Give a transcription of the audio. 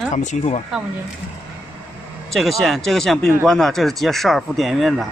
看不清楚吧？看不清。这个线不用管它，这是接12伏电源的。